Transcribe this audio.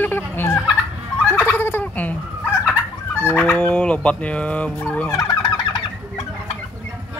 Oh, lebatnya bulu.